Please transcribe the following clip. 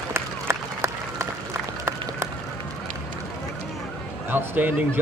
Outstanding job.